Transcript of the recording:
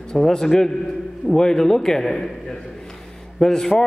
So that's a good way to look at it. But as far